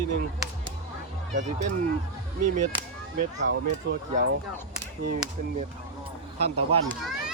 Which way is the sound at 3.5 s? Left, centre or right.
Right.